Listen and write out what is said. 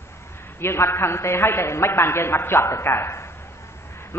យើងអត់ខឹងទេហើយតែមិនបានយើងអត់ជាប់ទៅកើត។